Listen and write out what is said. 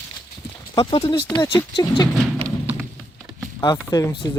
Pat patın üstüne çık çık çık. Aferin size.